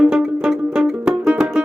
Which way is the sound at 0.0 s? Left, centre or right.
Centre.